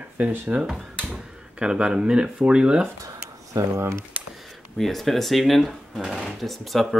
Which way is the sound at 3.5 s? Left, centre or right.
Right.